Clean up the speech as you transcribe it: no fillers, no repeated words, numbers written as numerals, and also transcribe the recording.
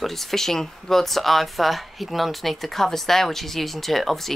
Got his fishing rods that I've hidden underneath the covers there, which he's using to obviously